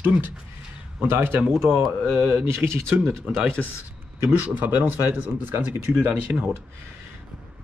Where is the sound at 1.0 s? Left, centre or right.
Right.